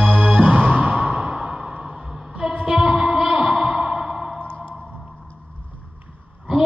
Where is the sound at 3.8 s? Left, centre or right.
Centre.